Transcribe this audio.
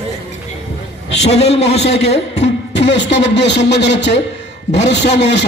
সজল মহাশয়কে ফুলস্তবক দিয়ে সম্মান জানাচ্ছে ভরত শাহ মহাশয়।